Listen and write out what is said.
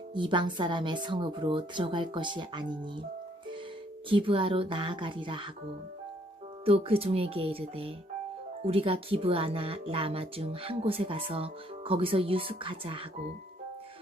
이방 사람의 성읍으로 들어갈 것이 아니니 기브아로 나아가리라 하고 또 그 종에게 이르되 우리가 기브아나 라마 중 한 곳에 가서 거기서 유숙하자 하고.